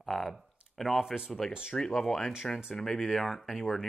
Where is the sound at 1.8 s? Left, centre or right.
Centre.